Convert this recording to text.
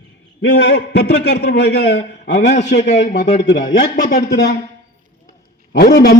ನೀವು ಪತ್ರಕರ್ತರ ಬಗ್ಗೆ ಅನಾವಶ್ಯಕವಾಗಿ ಮಾತಾಡ್ತೀರಾ? ಯಾಕೆ ಮಾತಾಡ್ತೀರಾ? ಅವರು ನಮ್ಮ.